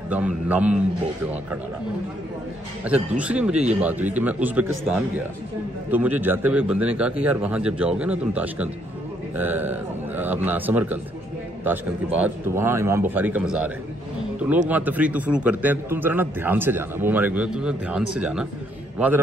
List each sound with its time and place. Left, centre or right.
0.1 s a man's voice: centre
2.8 s a man's voice: centre
5.9 s a man's voice: centre
14.7 s a man's voice: centre